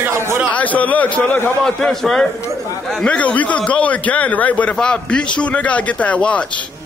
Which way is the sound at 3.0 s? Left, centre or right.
Centre.